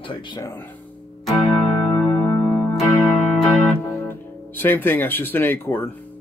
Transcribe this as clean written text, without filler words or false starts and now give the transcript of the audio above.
Type sound. Same thing, that's just an A chord.